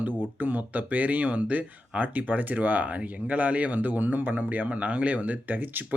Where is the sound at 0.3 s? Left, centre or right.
Right.